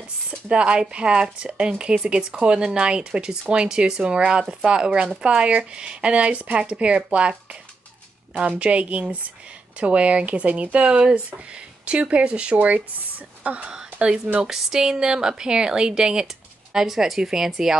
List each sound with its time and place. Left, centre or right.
0.5 s a woman's voice: right
8.4 s speech: right
12.5 s speech: right
13.7 s a woman's voice: right